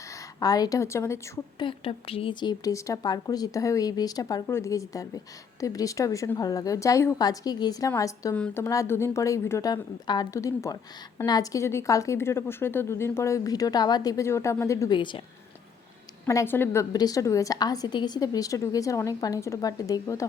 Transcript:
আর এটা হচ্ছে আমাদের ছোট্ট একটা ব্রিজ, এই ব্রিজটা পার করে যেতে হয়, এই ব্রিজটা পার করে ওইদিকে যেতে পারবে। তো এই ব্রিজটাও ভীষণ ভালো লাগে। যাই হোক, আজকে গিয়েছিলাম, আজ তোমরা দুদিন পরে এই ভিডিওটা, আর দুদিন পর মানে আজকে যদি কালকে এই ভিডিওটা পোস্ট করি তো দুদিন পরে ওই ভিডিওটা আবার দেখবে যে ওটা আমাদের ডুবে গেছে, মানে অ্যাকচুয়ালি ব্রিজটা ডুবে গেছে। আজ যেতে গেছি তো ব্রিজটা ডুবে গেছে আর অনেক পানি ছিল, বাট দেখবো তো।